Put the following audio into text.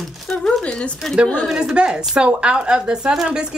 The Reuben is pretty good. The Reuben is the best. So out of the Southern Biscuit